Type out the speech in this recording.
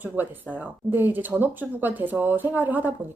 주부가 됐어요. 근데 이제 전업주부가 돼서 생활을 하다 보니까.